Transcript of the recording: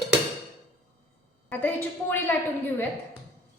आता ह्याची पोळी लाटून घेऊयात.